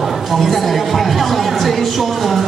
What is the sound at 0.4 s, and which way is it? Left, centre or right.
A woman's voice, centre.